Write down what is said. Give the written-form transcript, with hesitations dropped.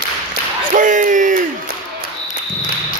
Squeeze!